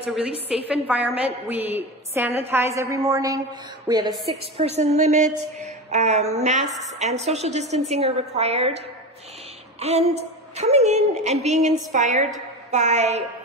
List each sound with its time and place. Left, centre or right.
0.7 s a woman's voice: centre; by 8.7 s right
9.8 s a woman's voice: right